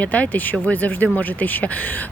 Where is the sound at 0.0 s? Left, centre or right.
Left.